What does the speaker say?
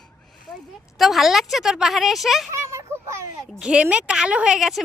তো ভাল লাগছে তোর পাহাড়ে এসে? হ্যাঁ, আমার খুব ভালো লাগছে। ঘেমে কালো হয়ে গেছে।